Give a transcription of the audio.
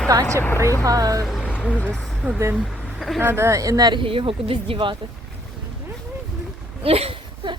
Скаче, прига, ужас один. Треба енергію його кудись дівати.